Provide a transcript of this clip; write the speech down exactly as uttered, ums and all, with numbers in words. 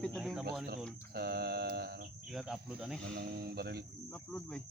Nahitabo ani tol. Sa ano, Iga ka-upload ani. ano ng baril. Upload ba?